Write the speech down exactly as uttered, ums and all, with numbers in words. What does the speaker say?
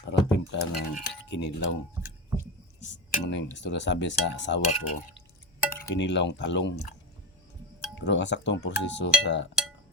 Para timpla ng kinilaw. Muning istorya sabi sa asawa ko, kinilawng talong. Pero ang saktong proseso sa.